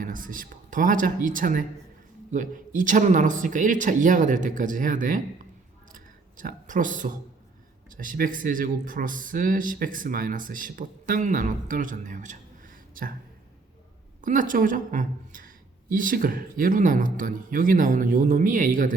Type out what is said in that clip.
15. 더 하자. 2차네. 이거 2차로 나눴으니까 1차 이하가 될 때까지 해야 돼. 자, 플러스 5. 자, 10x의 제곱 플러스 10x 마이너스 15 딱 나눠 떨어졌네요. 그죠? 자, 끝났죠? 그죠? 이 식을 얘로 나눴더니 여기 나오는 요 놈이 a가.